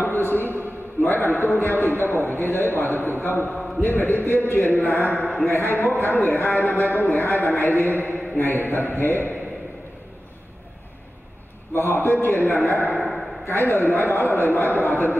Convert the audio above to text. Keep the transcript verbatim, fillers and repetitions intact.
Cư sĩ nói rằng tu theo Tịnh Tông Hội thế giới Hòa thượng Tịnh Không, nhưng là đi tuyên truyền là ngày hai mươi mốt tháng mười hai năm hai không một hai là ngày gì? Ngày tận thế. Và họ tuyên truyền rằng á, cái lời nói đó là lời nói của Hòa thượng.